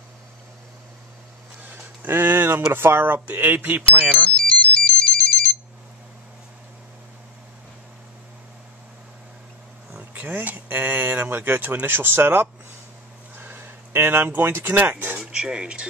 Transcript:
And I'm going to fire up the AP Planner. Okay, and I'm going to go to initial setup, and I'm going to connect. Mode change.